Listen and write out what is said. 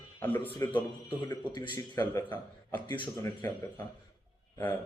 আল্লাহ রসুলের দলভুক্ত হলে প্রতিবেশীর খেয়াল রাখা, আত্মীয় স্বজনের খেয়াল রাখা।